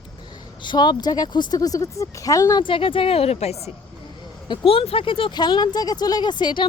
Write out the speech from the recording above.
সব জায়গায় খুঁজতে খুঁজতে খুঁজতে খেলনার জায়গায় জায়গায় ওরে পাইছি। কোন ফাঁকে যে ও খেলনার জায়গায় চলে গেছে এটা।